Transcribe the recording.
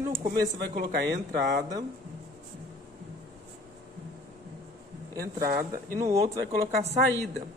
No começo você vai colocar entrada, entrada, e no outro vai colocar saída.